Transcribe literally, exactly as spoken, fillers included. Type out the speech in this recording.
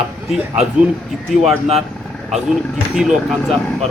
ती अजून किती वाढणार, अजून किती लोकांचा पर.